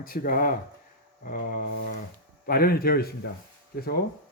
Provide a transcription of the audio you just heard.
장치가 마련이 되어 있습니다. 그래서